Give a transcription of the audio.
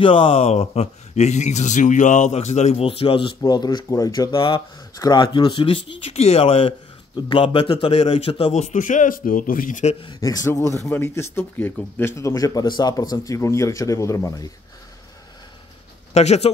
Udělal? Jediný, co si udělal, tak si tady ostříhal ze spoda trošku rajčata, zkrátil si listíčky, ale dlabete tady rajčata o 106, jo, to vidíte, jak jsou odrvaný ty stopky, jako věřte tomu, že 50% těch dolních rajčat je odrvaných. Takže co